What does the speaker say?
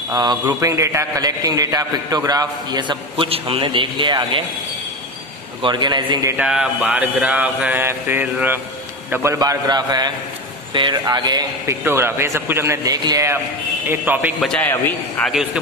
Grouping data, collecting data, pictograph, ये सब कुछ हमने देख लिया है। आगे organising data, bar graph है, फिर डबल बार ग्राफ है, फिर आगे पिक्टोग्राफ, ये सब कुछ हमने देख लिया है। अब एक टॉपिक बचा है अभी आगे, उसके।